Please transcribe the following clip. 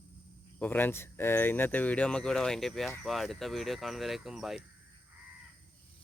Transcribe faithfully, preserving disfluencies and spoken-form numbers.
അപ്പോൾ ഫ്രണ്ട്സ്, ഇന്നത്തെ വീഡിയോ നമുക്കിവിടെ വൈൻഡപ്പ് ചെയ്യാം. അപ്പോൾ അടുത്ത വീഡിയോ കാണുന്നതിലേക്കും ബൈ.